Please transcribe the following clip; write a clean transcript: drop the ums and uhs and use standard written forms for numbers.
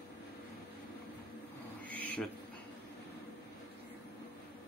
Oh, shit.